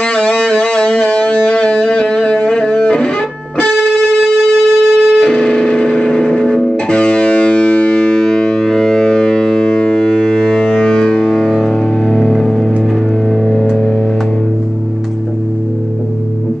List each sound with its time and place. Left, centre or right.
0.0 s music: centre
8.0 s music: centre